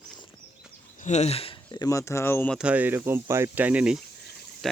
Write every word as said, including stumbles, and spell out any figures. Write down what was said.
হ্যাঁ, এ মাথা ও মাথা এরকম পাইপ টাইনে নিই।